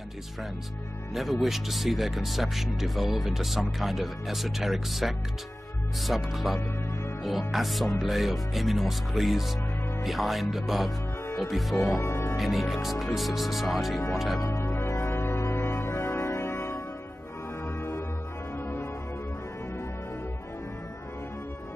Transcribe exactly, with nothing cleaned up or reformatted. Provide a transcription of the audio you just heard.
And his friends never wished to see their conception devolve into some kind of esoteric sect, sub-club, or assemblée of éminences grises, behind, above, or before any exclusive society whatever.